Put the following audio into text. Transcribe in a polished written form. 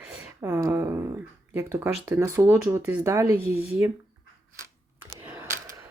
як то кажуть, насолоджуватись далі її.